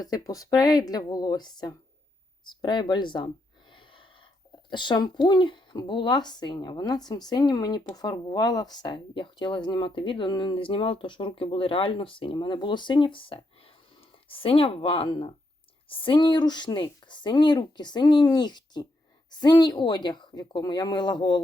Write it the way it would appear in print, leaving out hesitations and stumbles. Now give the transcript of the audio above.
Типу спрей для волосся, спрей бальзам. Шампунь була синя. Вона цим синім мені пофарбувала все. Я хотіла знімати відео, але не знімала, тому що руки були реально сині. У мене було синє все. Синя ванна, синій рушник, сині руки, сині нігті, синій одяг, в якому я мила голову.